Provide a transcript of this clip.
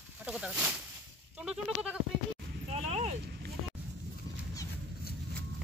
हटो कता चुंडो चुंडो कता। चल।